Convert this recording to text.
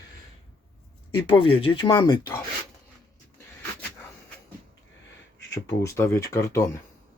I powiedzieć, mamy to. Jeszcze poustawiać kartony.